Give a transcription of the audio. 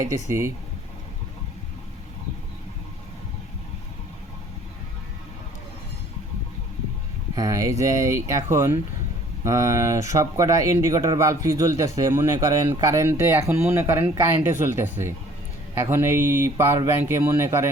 দেখাইতেছি। হ্যাঁ, এই যে এখন সবকটা ইন্ডিকেটর বাল্বই জ্বলতেছে। মনে করেন কারেন্টে, এখন মনে করেন কারেন্টে চলতেছে। এখন এই পাওয়ার ব্যাংকে মনে করেন।